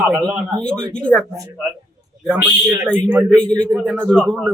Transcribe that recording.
पाहिजे, ती दिली जात नाही. ग्रामपंचायतला ही मंडळी गेली तरी त्यांना धुडकावून.